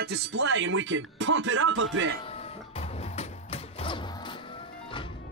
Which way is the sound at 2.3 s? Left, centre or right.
Left.